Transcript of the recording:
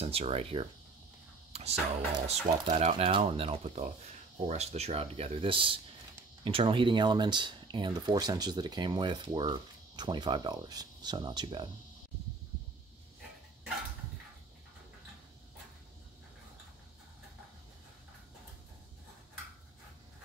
Sensor right here. So I'll swap that out now, and then I'll put the whole rest of the shroud together. This internal heating element and the four sensors that it came with were $25, so not too bad.